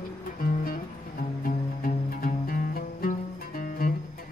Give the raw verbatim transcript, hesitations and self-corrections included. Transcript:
(no speech)